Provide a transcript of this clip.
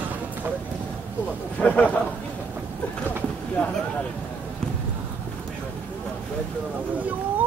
いよ。